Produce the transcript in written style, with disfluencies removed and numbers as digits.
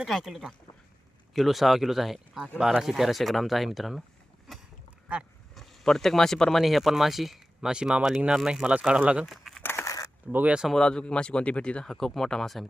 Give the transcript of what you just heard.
Kilo 1.25 किलोचा आहे. 1200-1300 ग्रामचा आहे मित्रांनो. प्रत्येक माशीप्रमाणे हे पण माशी माशी मामा निघणार नाही, मलाच काढावं लागेल. बघूया समोर अजून एक माशी कोणती भेटते तर. हा खूप मोठा मासा आहे.